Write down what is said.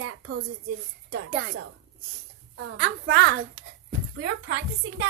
That pose is done. So, I'm frog. We were practicing that.